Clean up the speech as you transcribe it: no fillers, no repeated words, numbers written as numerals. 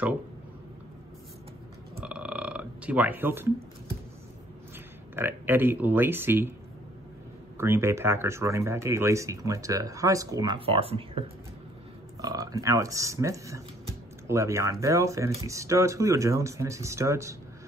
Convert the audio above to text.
T.Y. Hilton. Got an Eddie Lacy, Green Bay Packers running back. Eddie Lacy went to high school not far from here. An Alex Smith, Le'Veon Bell, Fantasy Studs, Julio Jones, Fantasy Studs.